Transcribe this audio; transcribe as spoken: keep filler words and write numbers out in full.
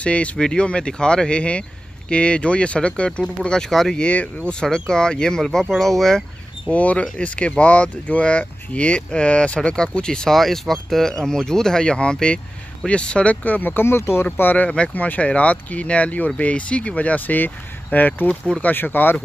से इस वीडियो में दिखा रहे हैं कि जो ये सड़क टूट फूट का शिकार है, ये उस सड़क का ये मलबा पड़ा हुआ है और इसके बाद जो है ये सड़क का कुछ हिस्सा इस वक्त मौजूद है यहाँ पे। और ये सड़क मुकम्मल तौर पर महकमा शाहरात की नाअहली और बेहिसी की वजह से टूट फूट का शिकार।